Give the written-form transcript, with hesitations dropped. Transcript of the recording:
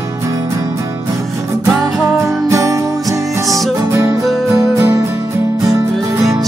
God knows it's over, but it